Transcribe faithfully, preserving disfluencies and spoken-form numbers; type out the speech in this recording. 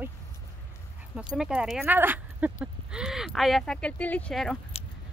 No se me quedaría nada. Allá saqué el tilichero.